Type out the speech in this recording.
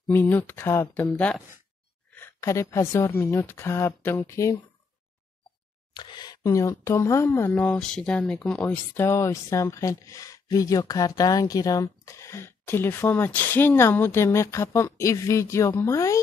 Минут кардам да, қариб 1000 минут кардам, ки минутом ҳама нол шидан. Мегум, оҳиста оҳистаам хел видео кардан гирам. Телефонма чӣ намуде меқапам, и видео.